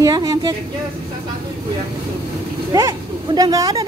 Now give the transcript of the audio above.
Iya, yang cake. Cake-nya sisa satu Ibu yang itu. Dek, udah nggak ada.